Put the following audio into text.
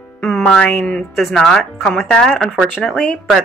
Mine does not come with that, unfortunately, but